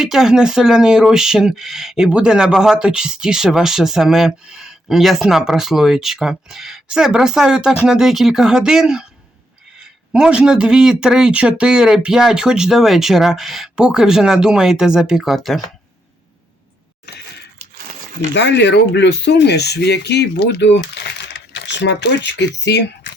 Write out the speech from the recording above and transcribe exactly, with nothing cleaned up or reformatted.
Витягне соляний розчин, і буде набагато чистіше ваша саме м'ясна прослоєчка. Все, бросаю так на декілька годин. Можна дві, три, чотири, п'ять, хоч до вечора, поки вже надумаєте запікати. Далі роблю суміш, в якій буду шматочки ці.